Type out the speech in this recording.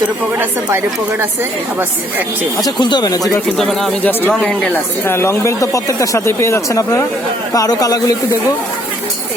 ভিতরে পকেট আছে, বাইরে পকেট আছে, আবার এক চেন। আচ্ছা, খুলতে হবে না, জিপার খুলতে হবে না, আমি just long handle আছে। হ্যাঁ, লং বেল্ট তো প্রত্যেকটার সাথে পেয়ে যাচ্ছেন আপনারা। তো আরো কালারগুলো একটু দেখবো।